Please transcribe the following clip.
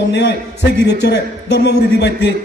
Oi, se girossore dhormo guri dibatte.